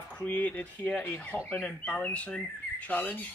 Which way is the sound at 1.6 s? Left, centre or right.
Left.